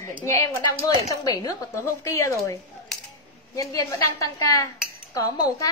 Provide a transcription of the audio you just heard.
Nhà em còn đang bơi ở trong bể nước của tối hôm kia rồi. Nhân viên vẫn đang tăng ca. Có màu khác.